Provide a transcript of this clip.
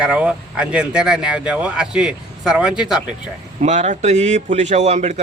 करावं आणि जनतेला न्याय द्यावं अशी सर्वांचीच अपेक्षा आहे. महाराष्ट्र ही फुले शाहू आंबेडकर.